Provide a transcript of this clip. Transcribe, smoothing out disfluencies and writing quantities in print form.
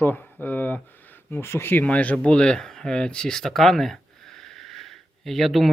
Що ну, сухі майже були ці стакани. Я думаю,